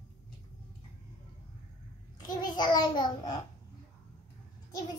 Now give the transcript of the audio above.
TV চালাই না, TV.